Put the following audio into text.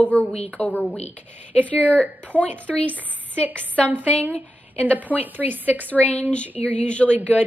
Over week over week. If you're 0.36 something, in the 0.36 range, you're usually good.